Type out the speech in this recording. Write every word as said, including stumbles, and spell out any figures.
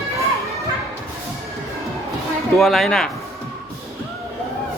ตัวอะไรน่ะ?